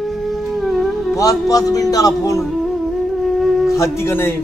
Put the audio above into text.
5-5 मिनिटाला फोन, खाती का नाही?